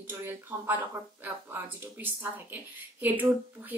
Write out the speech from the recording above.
Editorial সম্পাদকৰ যিটো পৃষ্ঠা থাকে, সেইটোত।